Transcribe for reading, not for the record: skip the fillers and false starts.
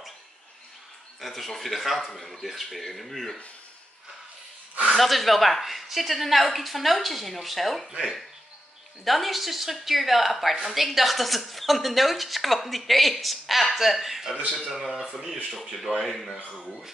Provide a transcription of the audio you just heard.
Net alsof je de gaten mee moet dichtsperen in de muur. Dat is wel waar. Zitten er nou ook iets van nootjes in of zo? Nee. Dan is de structuur wel apart. Want ik dacht dat het van de nootjes kwam die erin zaten. Ja, er zit een vanillestokje doorheen geroerd.